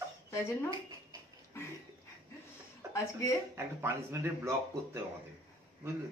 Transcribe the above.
তাই জন্য আজকে একটা পানিশমেন্টের ব্লগ করতে হবে আমাদের, বুঝলে?